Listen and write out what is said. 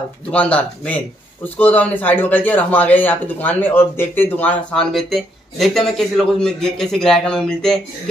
दुकानदार मेन, उसको तो हमने साइड में कर दिया और हम आ गए यहाँ पे दुकान में और देखते हैं दुकान का सामान बेचते हैं, देखते हैं हमें कैसे लोगों में कैसे ग्राहक हमें मिलते हैं।